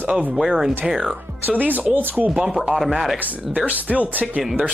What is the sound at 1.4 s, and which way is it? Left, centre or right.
Speech, right.